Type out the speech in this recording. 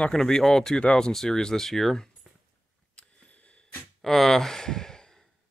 Not going to be all 2000 series this year.